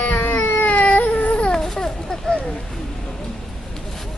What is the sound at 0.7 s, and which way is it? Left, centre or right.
Baby cry, left.